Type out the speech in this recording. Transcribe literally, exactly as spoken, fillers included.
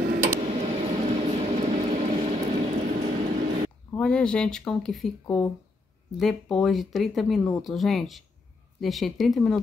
Olha, gente, como que ficou depois de trinta minutos, gente. Deixei trinta minutos.